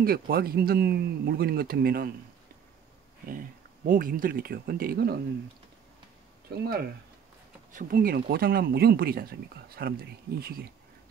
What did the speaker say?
게 구하기 힘든 물건인 것 같으면은, 예, 모으기 힘들겠죠. 근데 이거는 정말 선풍기는 고장나면 무조건 버리지 않습니까? 사람들이 인식이.